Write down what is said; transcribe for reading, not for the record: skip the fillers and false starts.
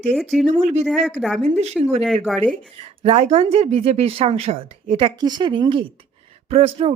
তৃণমূল বিধায়ক রামেন্দু সিংহ রায়ের গড়ে রায়গঞ্জের বিজেপির সাংসদ, এটা কিসের ইঙ্গিত? প্রশ্ন।